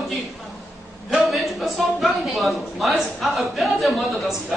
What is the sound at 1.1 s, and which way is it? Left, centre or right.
A woman's voice, centre.